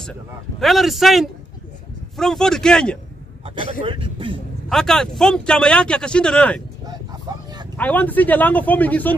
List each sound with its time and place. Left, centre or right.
0.6 s speech: centre
3.8 s speech: right
4.6 s speech: centre
6.9 s vehicle: centre
7.7 s speech: centre